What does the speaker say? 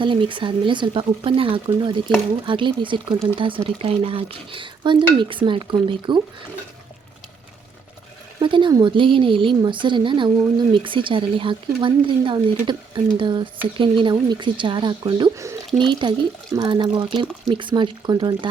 Mix ಆದಮೇಲೆ ಸ್ವಲ್ಪ ಉಪ್ಪನ್ನು ಹಾಕ್ಕೊಂಡು ಅದಕ್ಕೆ ನಾವು ಆಗಲೇ ಬೇಯಿಸಿಟ್ಕೊಂಡಿರುವಂತಹ ಸೋರೆಕಾಯಿನ ಹಾಕಿ ಒಂದು ಮಿಕ್ಸ್ ಮಾಡ್ಕೊಬೇಕು. ಮತ್ತು ನಾವು ಮೊದಲಿಗೆ ಇಲ್ಲಿ ಮೊಸರನ್ನು ನಾವು ಒಂದು ಮಿಕ್ಸಿ ಜಾರಲ್ಲಿ ಹಾಕಿ 1ರಿಂದ 1-2 ಒಂದು ಸೆಕೆಂಡ್ಗೆ ನಾವು ಮಿಕ್ಸಿ ಜಾರ್ ಹಾಕ್ಕೊಂಡು ನೀಟಾಗಿ ನಾವು ಆಗಲೇ ಮಿಕ್ಸ್ ಮಾಡಿಟ್ಕೊಂಡಿರುವಂಥ.